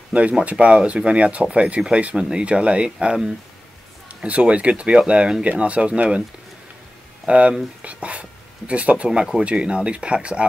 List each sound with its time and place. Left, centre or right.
0.1 s speech: right
4.1 s speech: right
7.2 s speech: right